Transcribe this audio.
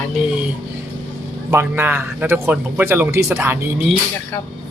นี บางนานะทุกคนผมก็จะลงที่สถานีนี้นะครับ